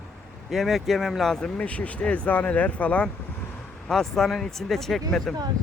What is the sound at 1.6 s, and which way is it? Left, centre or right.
Speech, left.